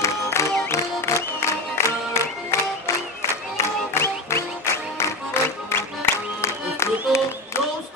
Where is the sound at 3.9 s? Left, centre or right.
Left.